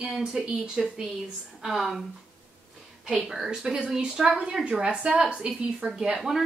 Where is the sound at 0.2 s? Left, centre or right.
Centre.